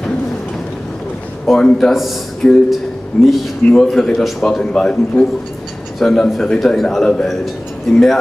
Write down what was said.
Und das gilt nicht nur für Rittersport in Waldenbuch, sondern für Ritter in aller Welt. In mehr